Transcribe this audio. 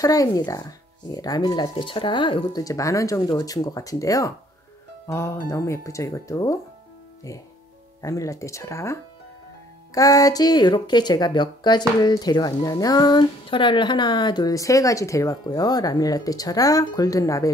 철화입니다. 예, 라밀라떼 철화. 이것도 이제 10,000원 정도 준 것 같은데요. 너무 예쁘죠, 이것도. 네, 라밀라떼 철화까지 이렇게 제가 몇 가지를 데려왔냐면 철화를 하나, 둘, 세 가지 데려왔고요. 라밀라떼 철화, 골든 라벨.